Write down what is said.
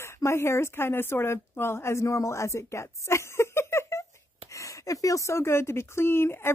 My hair is kind of sort of, well, as normal as it gets. It feels so good to be clean.